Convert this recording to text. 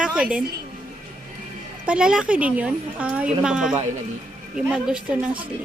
Lalaki din. Palalaki din yun. Ah, yung mga Walang pambabae na di. Yung mga gusto ng slim.